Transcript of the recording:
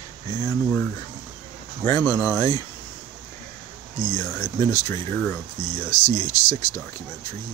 And we're, Grandma and I, the administrator of the CH6 documentary,